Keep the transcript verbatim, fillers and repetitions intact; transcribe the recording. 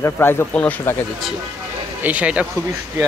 এটার প্রাইসও পনেরোশো টাকা দিচ্ছি। এই শাড়িটা খুবই।